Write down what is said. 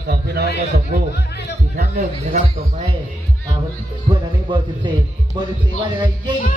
สองพี่น้องก็ส่งลูกอีกครั้งหนึ่งนะครับส่งให้ เพื่อนทางนี้เบอร์14เบอร์14ว่ายังไงยิง